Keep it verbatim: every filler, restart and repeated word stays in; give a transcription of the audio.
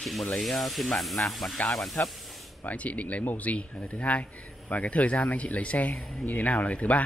Chị muốn lấy phiên bản nào, bản cao hay bản thấp, và anh chị định lấy màu gì là cái thứ hai, và cái thời gian anh chị lấy xe như thế nào là cái thứ ba.